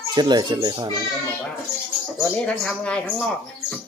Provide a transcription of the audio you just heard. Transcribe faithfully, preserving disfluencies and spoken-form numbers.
เช็ดเลยเช็ดเลยผ้านั้น คนบอกว่า ตัวนี้ทั้งทำงานข้างนอกเนี่ย